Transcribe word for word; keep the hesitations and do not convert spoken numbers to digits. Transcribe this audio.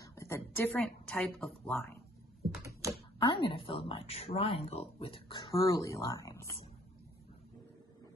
With a different type of line. I'm gonna fill my triangle with curly lines.